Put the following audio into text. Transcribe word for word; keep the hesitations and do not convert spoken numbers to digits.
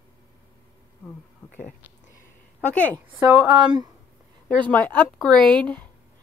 Oh, okay. Okay, so um, there's my upgrade.